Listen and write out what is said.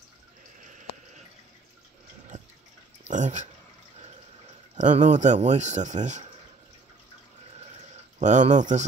I don't know what that white stuff is. But I don't know if this